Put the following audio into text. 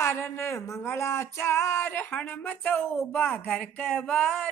न मंगलाचार हनुमत उबा घर के बार।